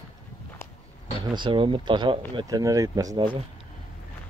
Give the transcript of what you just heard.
Arkadaşlar o mutlaka veterinere gitmesi lazım.